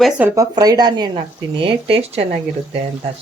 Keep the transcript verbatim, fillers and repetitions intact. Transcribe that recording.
ಸ್ವಲ್ಪ fried onion ಹಾಕ್ತೀನಿ, taste ಚೆನ್ನಾಗಿರುತ್ತೆ ಅಂತ.